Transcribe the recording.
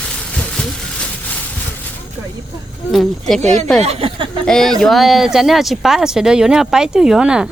Ces 11 pawg. Yuav cas nej ho tsis pab sawv daws yuav, nej ho pab ib tug yuav na.